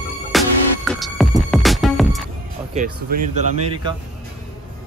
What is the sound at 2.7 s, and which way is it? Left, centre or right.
Speech, right.